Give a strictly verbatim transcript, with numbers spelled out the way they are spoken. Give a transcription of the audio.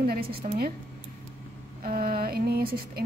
Dari sistemnya. Uh, ini sistem.